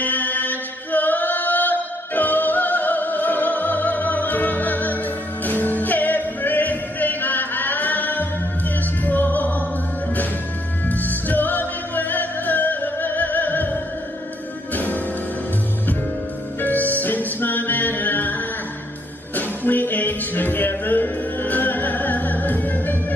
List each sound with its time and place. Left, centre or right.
0.0 s chant: left
5.4 s music: left
10.9 s music: left
16.6 s music: left
19.3 s music: left